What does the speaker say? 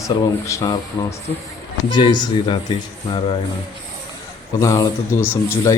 സർവം കൃഷ്ണാർപ്പണമസ്തു. ജയ് ശ്രീ രാധേ നാരായണ. അപ്പോൾ നാളത്തെ ദിവസം ജൂലൈ